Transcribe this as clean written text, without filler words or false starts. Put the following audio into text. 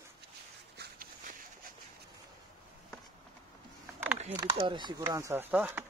Ok, deci are siguranța asta.